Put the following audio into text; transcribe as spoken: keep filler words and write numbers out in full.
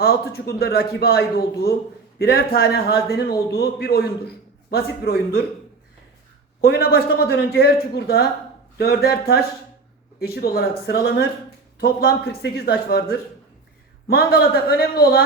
Altı çukurunda rakibe ait olduğu, birer tane haznenin olduğu bir oyundur. Basit bir oyundur. Oyuna başlamadan önce her çukurda dörder taş eşit olarak sıralanır. Toplam kırk sekiz taş vardır. Mangalada önemli olan